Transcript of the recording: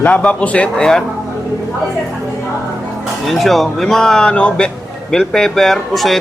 Laba pusit, ayan. Ayan siya, oh. May mga ano, bell pepper, pusit.